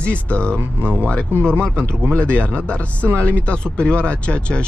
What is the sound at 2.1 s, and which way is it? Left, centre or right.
Speech, left.